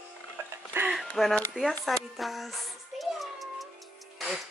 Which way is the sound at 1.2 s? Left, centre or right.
Centre.